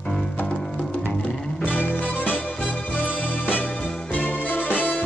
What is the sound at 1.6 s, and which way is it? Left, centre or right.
Music, left.